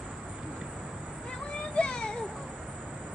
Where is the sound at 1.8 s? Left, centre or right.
Left.